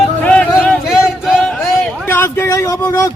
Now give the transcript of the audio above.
আজকে এই অবরোধ।